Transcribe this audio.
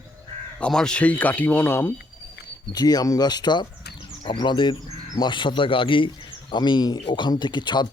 আমার সেই কাটিমন আম, যে আম গাছটা আপনাদের মাস সাতেক আগে আমি ওখান থেকে ছাদ।